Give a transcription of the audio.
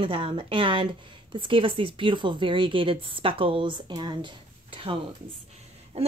Them, and this gave us these beautiful variegated speckles and tones. And